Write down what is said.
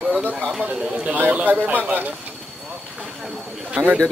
เราจะถามว่าถ่ายใครไปมั่งอะ เดี๋ยว